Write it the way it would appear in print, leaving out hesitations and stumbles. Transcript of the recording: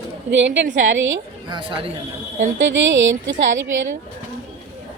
ఇది ఏంటండి శారీ? సారీ అండి. ఎంత ఇది? ఏంటి శారీ పేరు?